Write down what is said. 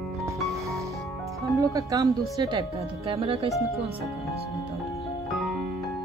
हम लोग का काम दूसरे टाइप का है, तो कैमरा का इसमें कौन सा काम है बताओ।